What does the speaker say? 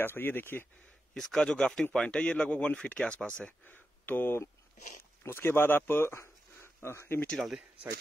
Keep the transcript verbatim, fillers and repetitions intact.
आसपास। ये देखिए इसका जो ग्राफ्टिंग पॉइंट है ये लगभग वन फीट के आसपास है। तो उसके बाद आप ये मिट्टी डाल दे साइड।